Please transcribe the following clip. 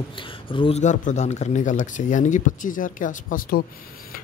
रोजगार प्रदान करने का लक्ष्य है, यानी कि 25,000 के आसपास तो।